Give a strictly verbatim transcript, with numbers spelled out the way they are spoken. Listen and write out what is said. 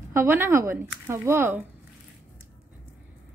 ହବ ନା ହବନି? ହବ ଆଉ।